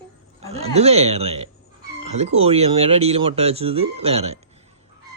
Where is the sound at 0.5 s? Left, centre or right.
Centre.